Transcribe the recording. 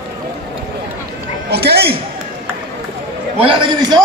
Okay? Wala na gid.